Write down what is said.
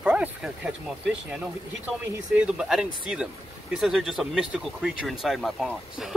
Surprised we gotta catch them all fishing. I know he told me he saved them, but I didn't see them. He says they're just a mystical creature inside my pond. So.